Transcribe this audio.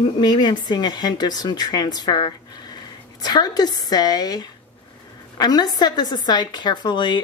Maybe I'm seeing a hint of some transfer. It's hard to say. I'm gonna set this aside carefully.